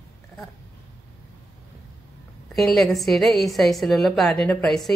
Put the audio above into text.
green ലെഗസിയുടെ ഈ സൈസിലുള്ള പ്ലാന്റിന്റെ പ്രൈസ്